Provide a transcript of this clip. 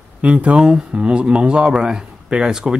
Então, mãos à obra, né? Pegar a escova.